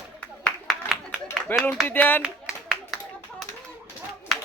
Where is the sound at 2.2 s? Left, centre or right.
Centre.